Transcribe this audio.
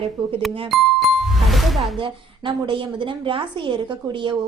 போகுதுங்க. அடுத்ததாக நம்முடைய மிதுனம் ராசியில் இருக்கக்கூடிய.